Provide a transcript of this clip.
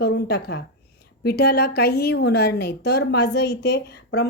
करून टाका, पिठाला काहीही होणार नाही. तर माझं इथे प्रमाण.